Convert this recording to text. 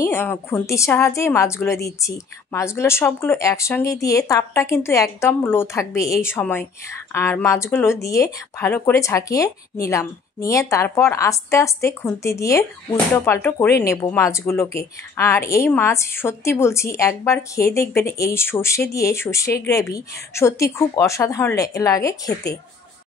খুন্তির সাহায্যে মাছগুলো দিচ্ছি। মাছগুলো সবগুলো একসঙ্গে দিয়ে তাপটা কিন্তু একদম লো থাকবে এই সময়। আর মাছগুলো দিয়ে ভালো করে ঝাঁকিয়ে নিলাম। নিয়ে তারপর আস্তে আস্তে খুন্তি দিয়ে উল্টো পাল্টো করে নেব মাছগুলোকে। আর এই মাছ সত্যি বলছি, একবার খেয়ে দেখবেন এই সর্ষে দিয়ে সর্ষের গ্রেভি সত্যি খুব অসাধারণ লাগে খেতে।